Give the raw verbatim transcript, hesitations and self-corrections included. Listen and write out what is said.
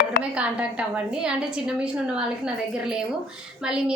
మాత్రమే కాంటాక్ట్ అవ్వండి. అంటే చిన్న మిషన్ ఉన్న వాళ్ళకి నా దగ్గర లేవు. మళ్ళీ.